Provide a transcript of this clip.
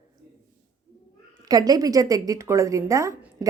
ಕಡಲೆ ಬೀಜ ತೆಗೆದಿಟ್ಕೊಳ್ಳೋದ್ರಿಂದ.